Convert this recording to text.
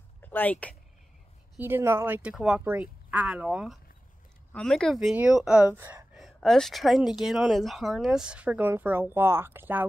Like, he does not like to cooperate at all. I'll make a video of us trying to get on his harness for going for a walk. That